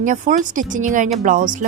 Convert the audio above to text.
Full stitching കഴിഞ്ഞ ബ്ലൗസിൽ.